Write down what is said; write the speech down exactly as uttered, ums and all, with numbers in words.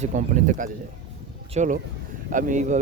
কোম্পানিতে কাজে যায়। চলো, আমি এইভাবে।